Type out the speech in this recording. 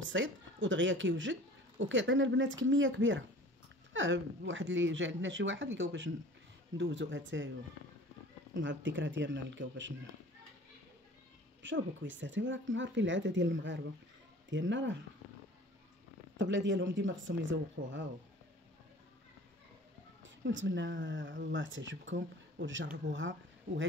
بسيط ودغيا كيوجد وكيعطينا البنات كمية كبيرة. واحد اللي جا عندنا شي واحد لقاو باش ندوزو اتاي ونهار الذكرى ديالنا نلقاو باش نشربوا كويسات. راكم عارفين العادة ديال المغاربة ديالنا، راه الطبلة ديالهم ديما خصهم يزوقوها. ونتمنى الله تعجبكم وتجربوها.